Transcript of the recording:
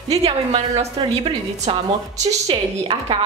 Gli diamo in mano il nostro libro e gli diciamo: ci scegli a caso.